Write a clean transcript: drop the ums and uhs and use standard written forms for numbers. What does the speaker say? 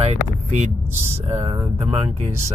To feed the monkeys.